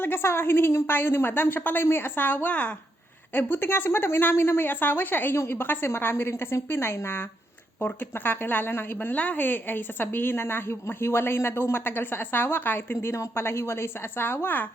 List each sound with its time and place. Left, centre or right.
0.0 s a woman's voice: left